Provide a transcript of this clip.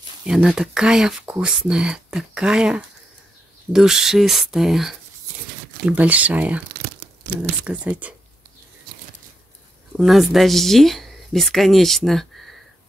И она такая вкусная, такая душистая и большая, надо сказать. У нас дожди бесконечно.